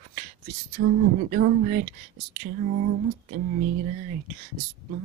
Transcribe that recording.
If it's don't do right, it's almost get me right. It's.